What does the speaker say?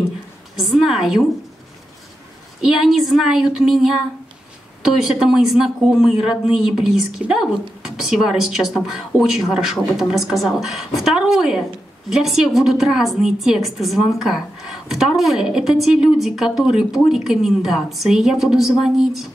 Знаю, и они знают меня. То есть это мои знакомые, родные, близкие. Да, вот Севара сейчас там очень хорошо об этом рассказала. Второе, для всех будут разные тексты звонка. Второе, это те люди, которые по рекомендации я буду звонить.